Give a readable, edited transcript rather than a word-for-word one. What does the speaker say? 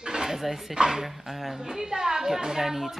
As I sit here and get what I need to.